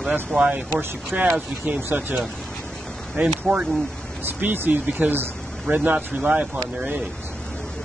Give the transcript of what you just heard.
That's why horseshoe crabs became such an important species, because red knots rely upon their eggs.